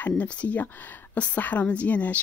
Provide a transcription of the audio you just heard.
النفسية. الصحراء مزيانها.